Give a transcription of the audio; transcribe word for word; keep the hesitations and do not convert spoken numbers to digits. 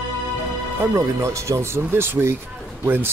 I'm Robin Knox Johnston. This week, when